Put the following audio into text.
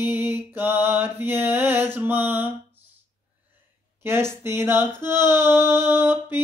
καρδιές μας και στην αγάπη.